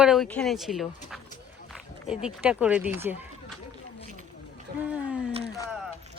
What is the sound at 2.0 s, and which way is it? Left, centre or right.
Speech, centre.